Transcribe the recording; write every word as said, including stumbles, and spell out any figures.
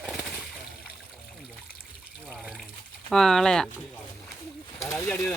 വാളയാ.